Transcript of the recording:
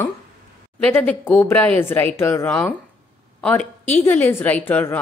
Whether the cobra is right or wrong, or eagle is right or wrong.